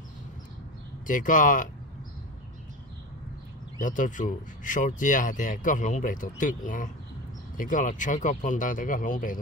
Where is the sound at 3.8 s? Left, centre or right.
Left.